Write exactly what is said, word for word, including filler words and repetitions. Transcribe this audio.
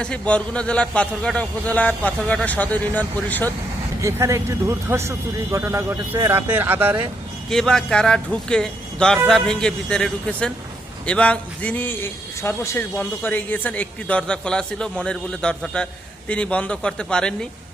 আছি বরগুনা জেলার পাথরঘাটা উপজেলার পাথরঘাটা সদর ইউনিয়ন পরিষদ। এখানে একটি দুর্ধর্ষ চুরির ঘটনা ঘটেছে। রাতের আধারে কে বা কারা ঢুকে দরজা ভেঙে ভিতরে ঢুকেছেন এবং যিনি সর্বশেষ বন্ধ করে গিয়েছেন, একটি দরজা খোলা ছিল, মনের বলে দরজাটা তিনি বন্ধ করতে পারেননি।